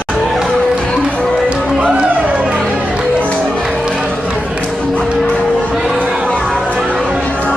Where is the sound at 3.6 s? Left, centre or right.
Centre.